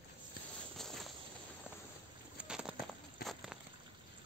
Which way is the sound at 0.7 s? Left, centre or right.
Centre.